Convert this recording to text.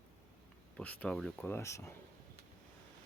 Поставлю колеса.